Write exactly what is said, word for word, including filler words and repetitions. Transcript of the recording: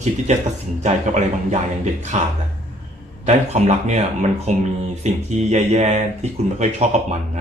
คิดที่จะตัดสินใจกับอะไรบางอย่างอย่างเด็ดขาดนะ ด้านความรักเนี่ยมันคงมีสิ่งที่แย่ๆที่คุณไม่ค่อยชอบกับมันนะ